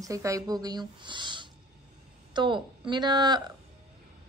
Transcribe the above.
से गायब हो गई हूँ। तो मेरा।